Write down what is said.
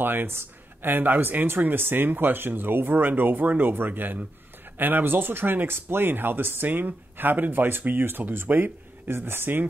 Clients, and I was answering the same questions over and over and over again. And I was also trying to explain how the same habit advice we use to lose weight is the same